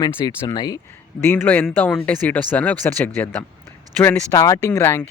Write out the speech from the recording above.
Seats ఉన్నాయి. దీంట్లో ఎంత ఉంటే సీట్ వస్తుందని ఒకసారి చెక్ చేద్దాం. చూడండి, స్టార్టింగ్ ర్యాంక్.